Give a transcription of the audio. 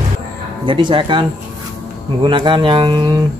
Jadi saya akan menggunakan yang